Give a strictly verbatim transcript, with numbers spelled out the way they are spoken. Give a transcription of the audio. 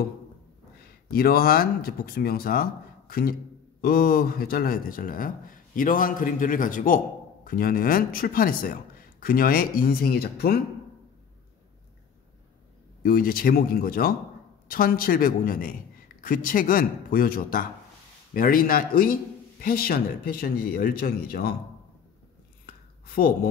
이러한 이제 복수명사 그녀 어 잘라야 돼, 잘라요. 이러한 그림들을 가지고 그녀는 출판했어요. 그녀의 인생의 작품, 요 이제 제목인 거죠. 천칠백오 년에 그 책은 보여주었다. 메리나의 passion을, passion이 열정이죠. for.